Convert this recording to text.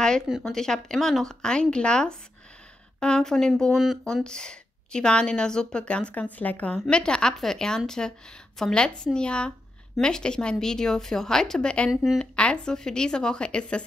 Und ich habe immer noch ein Glas von den Bohnen und die waren in der Suppe ganz, ganz lecker. Mit der Apfelernte vom letzten Jahr möchte ich mein Video für heute beenden. Also für diese Woche ist es